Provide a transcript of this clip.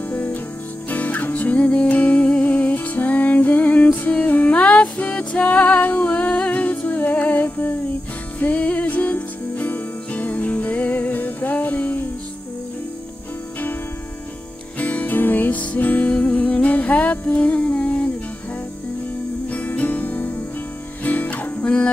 First Trinity turned into my futile words where I believe fears and tears and their bodies thirst. And we've seen it happen, and it'll happen again. When